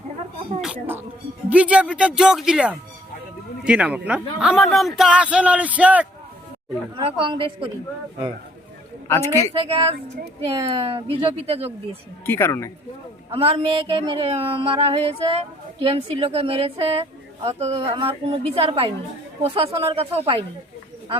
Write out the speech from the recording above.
বিজেপিতে যোগ দিলাম। কি নাম আপনার? আমার নাম তাহসেন আলী শেখ। আমরা কংগ্রেস করি। আজকে কংগ্রেস থেকে আজ বিজেপিতে যোগ দিয়েছি। কি কারণে? আমার মেয়েকে মেরে মারা হয়েছে, টিএমসি লোকে মেরেছে, অত আমার কোনো বিচার পাইনি, প্রশাসনের কাছেও পাইনি।